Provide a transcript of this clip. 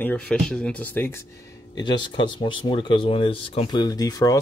Your fishes into steaks, it just cuts more smoother because when it's completely defrosted.